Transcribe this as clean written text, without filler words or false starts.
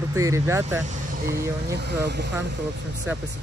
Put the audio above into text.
Крутые ребята, и у них буханка, в общем, вся посвящена.